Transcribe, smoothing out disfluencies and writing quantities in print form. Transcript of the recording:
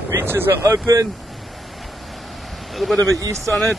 Beaches are open. A little bit of an east on it.